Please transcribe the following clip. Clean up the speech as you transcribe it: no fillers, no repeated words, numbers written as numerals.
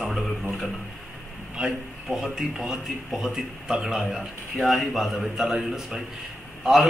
Sound को ignore करना भाई। बहुत ही बहुत ही बहुत ही तगड़ा यार, क्या ही बात है भाई। तलहा यूनुस भाई आग।